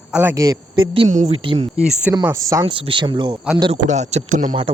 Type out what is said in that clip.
అలాగే Peddi movie team ఈ cinema songs విషయంలో అందరూ కూడా చెప్తున్న మాట.